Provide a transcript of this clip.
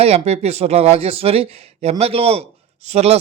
MPP Surla Rajeshwari, MLO Surla.